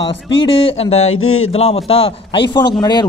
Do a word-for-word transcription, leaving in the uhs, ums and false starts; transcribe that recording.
Speed அந்த இது இதெல்லாம் பார்த்தா ஐஃபோனுக்கு முன்னாடியே.